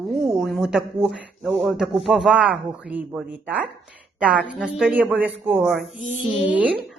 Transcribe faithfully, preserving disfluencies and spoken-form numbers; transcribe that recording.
Йому таку, о, таку повагу хлібові, так? Так, на столі обов'язково сіль.